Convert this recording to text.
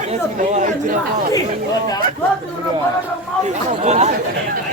Dosa.